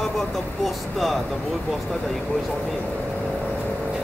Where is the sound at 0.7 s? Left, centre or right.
Centre.